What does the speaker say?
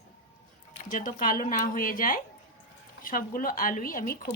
যত কালো না হয়ে যায় সবগুলো আলুই আমি খুব।